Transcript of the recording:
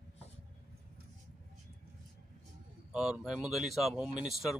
और महमूद अली साहब home minister.